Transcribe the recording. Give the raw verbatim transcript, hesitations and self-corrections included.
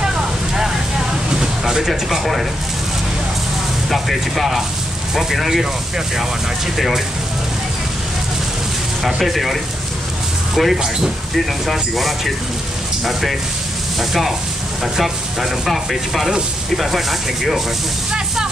来，要食一百块来咧，六块一百啦。我今仔日吼，拼定完来七块予你，来八块予你，过一排，一两三四五六七，来八，来九，来十，来两百，卖一百落，一百块拿钱给我。